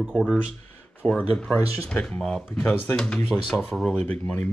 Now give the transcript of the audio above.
Recorders for a good price, just pick them up because they usually sell for really big money.